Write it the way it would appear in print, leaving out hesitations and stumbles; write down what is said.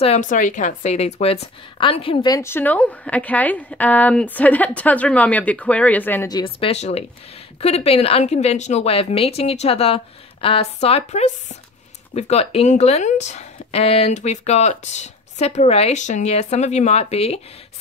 So I'm sorry you can't see these words. Unconventional, okay. So that does remind me of the Aquarius energy especially. Could have been an unconventional way of meeting each other. Cyprus, we've got England, and we've got separation. Yeah, some of you might be.